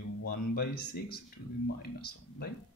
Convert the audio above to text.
1 by 6, it will be minus 1 by.